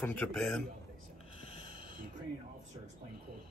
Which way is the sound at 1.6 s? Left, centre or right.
Right.